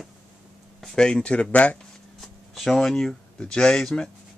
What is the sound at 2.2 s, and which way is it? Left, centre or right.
Speech, centre.